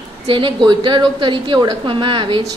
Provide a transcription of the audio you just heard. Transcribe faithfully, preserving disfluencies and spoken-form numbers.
જેને ગોઈટર રોગ તરીકે ઓળખવામાં આવે છે.